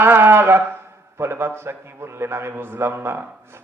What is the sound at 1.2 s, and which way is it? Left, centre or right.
A man's voice, right.